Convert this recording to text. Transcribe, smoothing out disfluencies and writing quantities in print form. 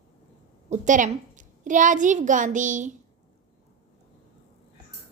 ഉത്തരം രാജീവ് ഗാന്ധി.